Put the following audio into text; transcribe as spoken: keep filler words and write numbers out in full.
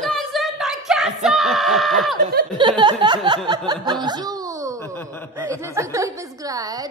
Guys are in my castle! Bonjour. It is with deepest